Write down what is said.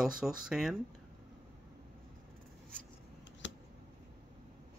Also sand.